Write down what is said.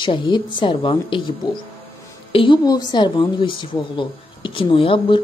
Şəhid Sərvan Eyyubov. Eyyubov Sərvan Yusifoğlu 2 noyabr.